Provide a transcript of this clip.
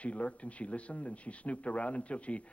She lurked and she listened and she snooped around until she